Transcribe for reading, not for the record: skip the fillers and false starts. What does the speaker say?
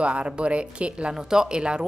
Arbore, che la notò e la